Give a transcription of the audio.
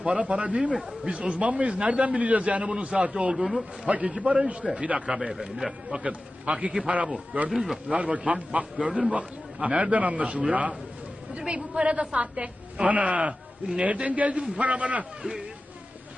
Para para değil mi? Biz uzman mıyız? Nereden bileceğiz yani bunun sahte olduğunu? Hakiki para işte. Bir dakika beyefendi, bir dakika. Bakın hakiki para bu. Gördünüz mü? Ver bakayım. Bak bak, gördün mü bak. Ha. Nereden anlaşılıyor? Ya. Müdür bey, bu para da sahte. Ana! Nereden geldi bu para bana?